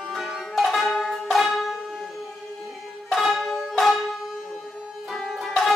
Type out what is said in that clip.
(no speech)